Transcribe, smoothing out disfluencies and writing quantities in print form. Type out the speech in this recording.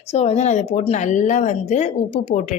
So வந்து நான் இதை போட்டு நல்லா வந்து உப்பு போட்டு.